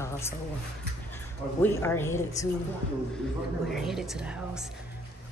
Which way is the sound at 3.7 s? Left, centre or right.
Centre.